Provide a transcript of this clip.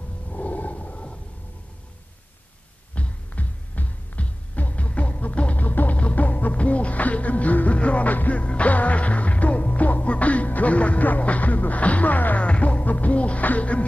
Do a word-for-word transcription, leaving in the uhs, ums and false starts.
Fuck the, fuck the, fuck the, fuck the bullshitting. It's time to get cash. Don't fuck with me, cause I got this in the smash. Fuck the bullshitting.